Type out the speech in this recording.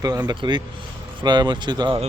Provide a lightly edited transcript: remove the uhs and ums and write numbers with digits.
अंडा करी, फ्राय मच्छी.